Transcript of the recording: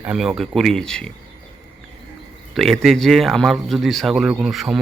আমি ওকে করিয়েছি। তো এতে যে আমার যদি ছাগলের কোনো সমস্যা।